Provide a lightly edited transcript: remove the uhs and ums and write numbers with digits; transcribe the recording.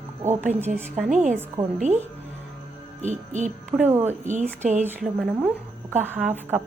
Open చేసి కానీ వేసుకోండి. ఇప్పుడు ఈ స్టేజ్లో మనము ఒక హాఫ్ కప్.